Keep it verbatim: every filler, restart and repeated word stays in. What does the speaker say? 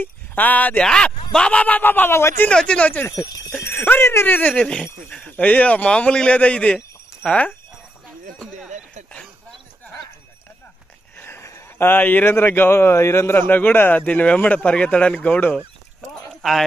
అది బాబా బాబా బాబా వచ్చింది వచ్చింది వచ్చింది. అరే రే రే రే రే. అయ్యో మామూలుగా లేదా ఇది. ఈరేంద్ర గౌ ఈరేంద్ర అన్న కూడా దీని వెంబడి పరిగెత్తడానికి గౌడు.